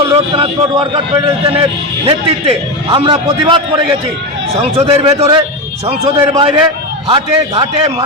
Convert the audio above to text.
Road transport worker ফেডারেশনের নেতৃত্বে আমরা প্রতিবাদ করে গেছি সংসদের ভেতরে, সংসদের বাইরে, হাটে ঘাটে।